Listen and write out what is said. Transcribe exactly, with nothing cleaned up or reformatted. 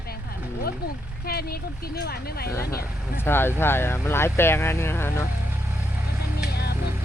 แปลงผักโอ้ยปลูกแค่นี้ก็กินไม่ไหวไม่ไหวแล้วเนี่ย ใช่ใช่อะมันหลายแปลงนะเนี่ยฮะเนาะ ก็จะมีเอ่อพวก